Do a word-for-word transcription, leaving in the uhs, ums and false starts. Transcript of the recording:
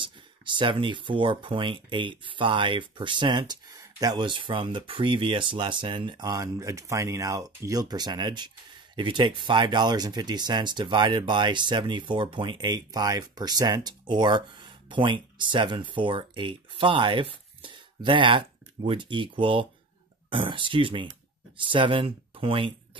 seventy-four point eight five percent. That was from the previous lesson on finding out yield percentage. If you take five dollars and fifty cents divided by seventy-four point eight five percent, or zero point seven four eight five, that would equal, excuse me, seven point